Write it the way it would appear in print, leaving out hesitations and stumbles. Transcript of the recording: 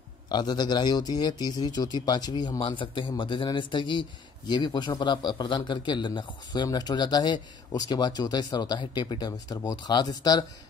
अर्धग्राही होती है। तीसरी, चौथी, पांचवी हम मान सकते हैं मध्यजनन स्तर की, ये भी पोषण प्रदान करके स्वयं नष्ट हो जाता है। उसके बाद चौथा स्तर होता है टेपिटम स्तर, बहुत खास स्तर।